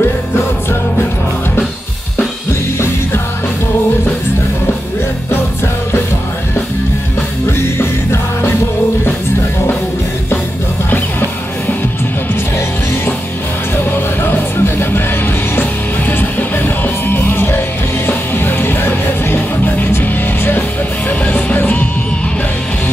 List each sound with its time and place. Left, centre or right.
7.4 s music: left
10.9 s music: left
14.2 s music: left
16.1 s music: left